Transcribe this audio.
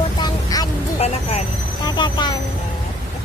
Adi. Panakan. Kakakan.